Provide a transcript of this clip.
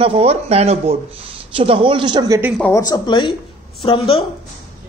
Of our nanoboard. So the whole system getting power supply from the